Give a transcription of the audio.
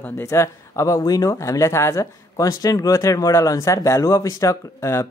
भन्दैछ। अब we know, हामीलाई थाहा छ, constant growth rate model अनुसार value of stock.